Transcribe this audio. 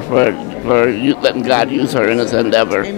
For letting God use her in this endeavor.